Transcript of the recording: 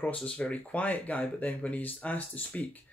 Across as a very quiet guy, but then when he's asked to speak,